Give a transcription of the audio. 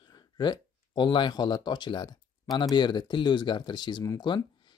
Onlayn holatda ochiladi. Mana bu yerda tilni o'zgartirishingiz mumkin.